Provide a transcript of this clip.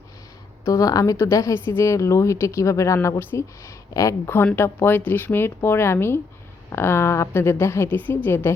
তো আমি তো দেখাইছি যে লো হিটে কীভাবে রান্না করছি। 1 ঘন্টা 35 মিনিট পরে আমি আপনাদের দেখাইতেছি যে।